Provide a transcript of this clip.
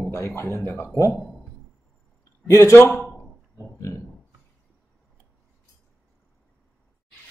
이 관련돼 갖고. 이해됐죠?